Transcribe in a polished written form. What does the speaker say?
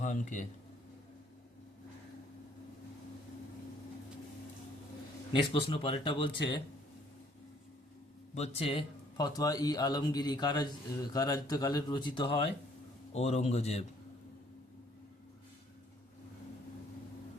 চৌহানকে। Next প্রশ্ন পরেরটা বলছে ফতোয়া ই আলমগীরি কার রাজত্বকালে রচিত হয়? ঔরঙ্গজেব।